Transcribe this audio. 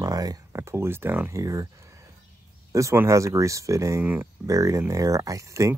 My pulley's down here. This one has a grease fitting buried in there. I think